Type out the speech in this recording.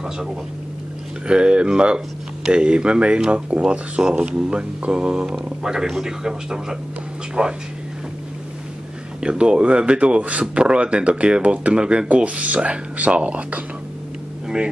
Kanssa kuvata. Ei me meinaa kuvata sua ollenkaan. Mä kävin kuitenkin hakemassa tämmösen Sprite. Ja tuo yhden vitu Spriten takia voitti melkein kusse, saatana. Niin.